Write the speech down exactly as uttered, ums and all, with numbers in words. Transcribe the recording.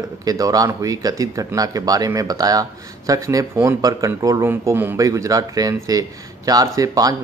के दौरान हुई कथित घटना के बारे में बताया। शख्स ने फोन पर कंट्रोल रूम को मुंबई गुजरात ट्रेन से चार से पाँच।